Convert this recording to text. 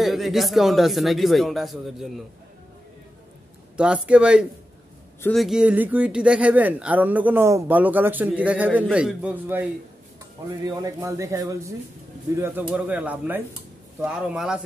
Discount আছে নাকি ভাই? ডিসকাউন্ট আছে ওদের জন্য। তো আজকে ভাই শুধু কি লিকুইডই দেখাইবেন আর অন্য কোনো ভালো কালেকশন কি দেখাইবেন ভাই? লিকুইড বক্স ভাই অলরেডি অনেক মাল দেখাই বলছি, ভিডিও এত বড় করে লাভ নাই, তো আরো মাল আছে।